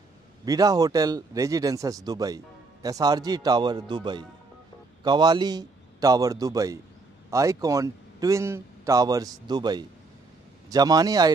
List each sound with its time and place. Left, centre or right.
0.5 s speech: centre